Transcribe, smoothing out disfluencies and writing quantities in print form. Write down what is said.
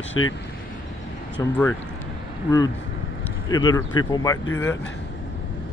Seat. Some very rude, illiterate people might do that.